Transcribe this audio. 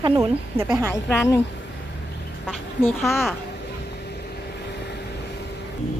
ขนุน เดี๋ยวไปหาอีกร้านหนึ่ง ไปนี่ค่ะ